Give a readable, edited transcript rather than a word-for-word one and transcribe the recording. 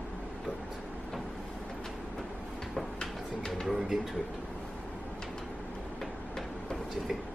But I think I'm growing into it. What do you think?